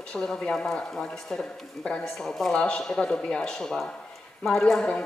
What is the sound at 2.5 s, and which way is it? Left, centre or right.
A woman's voice, centre.